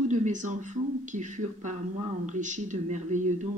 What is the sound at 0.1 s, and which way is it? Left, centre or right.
Speech, centre.